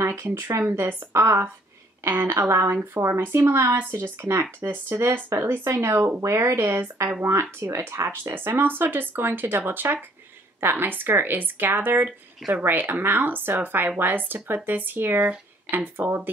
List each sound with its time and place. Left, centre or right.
0.0 s speech: right
1.1 s speech: right
3.9 s speech: right
4.3 s speech: right
5.9 s speech: right
6.2 s speech: right